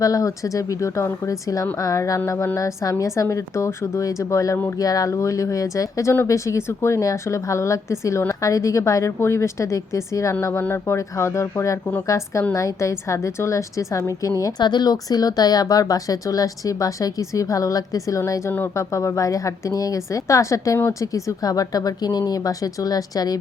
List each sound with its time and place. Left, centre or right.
0.0 s a woman's voice: left
10.4 s a woman's voice: left
14.6 s a woman's voice: left